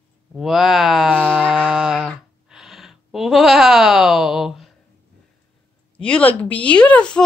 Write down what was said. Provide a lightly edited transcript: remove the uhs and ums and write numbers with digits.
Wow. Wow. You look beautiful.